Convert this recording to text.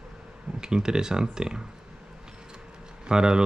Qué interesante. Para los